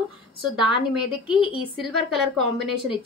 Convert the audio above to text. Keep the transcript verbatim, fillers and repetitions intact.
So దాని మీదకి ఈ silver colour combination.